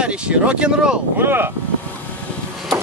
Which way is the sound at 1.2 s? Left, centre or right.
Right.